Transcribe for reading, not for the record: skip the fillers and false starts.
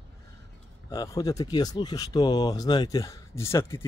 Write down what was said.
Ходят такие слухи, что, знаете, десятки